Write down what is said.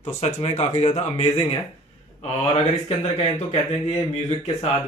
तो सच में काफ़ी ज़्यादा अमेजिंग है। और अगर इसके अंदर कहें तो कहते हैं कि ये म्यूज़िक के साथ।